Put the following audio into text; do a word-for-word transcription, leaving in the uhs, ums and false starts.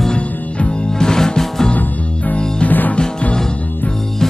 (no speech)